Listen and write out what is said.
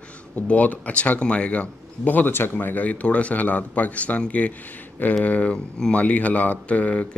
वो बहुत अच्छा कमाएगा, बहुत अच्छा कमाएगा। ये थोड़ा सा हालात पाकिस्तान के माली हालात।